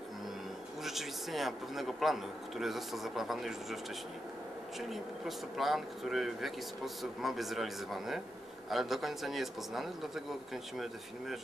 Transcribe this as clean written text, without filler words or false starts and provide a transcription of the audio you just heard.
Urzeczywistnienia pewnego planu, który został zaplanowany już dużo wcześniej. Czyli po prostu plan, który w jakiś sposób ma być zrealizowany, ale do końca nie jest poznany, dlatego kręcimy te filmy.